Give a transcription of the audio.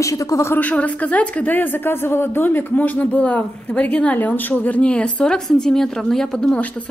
Еще такого хорошего рассказать. Когда я заказывала домик, можно было, в оригинале он шел, вернее, 40 сантиметров, но я подумала, что